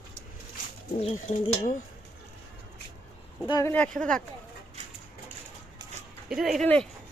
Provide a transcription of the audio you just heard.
এখানে দিব, এখানে একসাথে রাখ। এটা এটা নে।